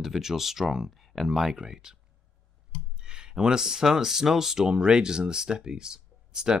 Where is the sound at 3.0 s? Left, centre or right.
Centre.